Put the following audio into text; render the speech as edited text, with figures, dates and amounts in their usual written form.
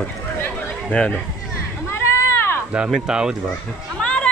Ayan, oh. Daming tao, di ba?